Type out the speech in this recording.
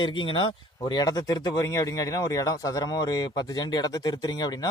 இருக்கீங்கன்னா ஒரு இடத்த திருத்த போறீங்க அப்படின்னு கேட்டீங்கன்னா, ஒரு இடம் சதுரமாக ஒரு 10 சென்ட் இடத்த திருத்துறீங்க அப்படின்னா.